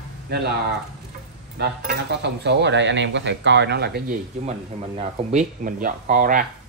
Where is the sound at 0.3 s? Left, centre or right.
Right.